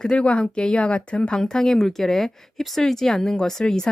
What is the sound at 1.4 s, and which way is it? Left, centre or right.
Speech, centre.